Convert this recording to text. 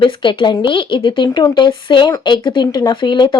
బిస్కెట్లు అండి. ఇది తింటుంటే సేమ్ ఎగ్ తింటున్న ఫీల్ అయితే.